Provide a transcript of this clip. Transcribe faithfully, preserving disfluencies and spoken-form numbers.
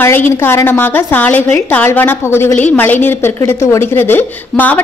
மழையின் காரணமாக சாலைகள், தாழ்வான பகுதிகளில் மழைநீர் பெருக்கெடுத்து ஓடுகிறது. மாவட்ட.